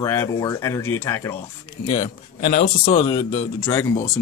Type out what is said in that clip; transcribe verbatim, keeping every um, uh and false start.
Grab or energy attack it off. Yeah, and I also saw the, the, the Dragon Ball.